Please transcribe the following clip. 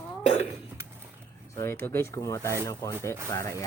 So ito guys, kumuha tayo ng konti para.